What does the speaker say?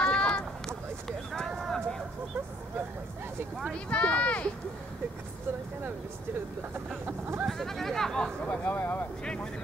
エクストラキャラメルしちゃうんだ。やばいやばいやばい。